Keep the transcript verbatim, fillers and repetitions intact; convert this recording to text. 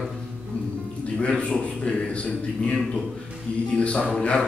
Diversos eh, sentimientos y, y desarrollar.